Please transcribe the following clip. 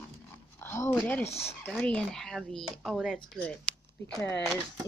Oh, that is sturdy and heavy. Oh, that's good because